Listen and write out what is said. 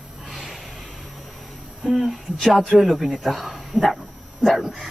জাদ্রেল অভিনেতা। দারুণ দারুণ।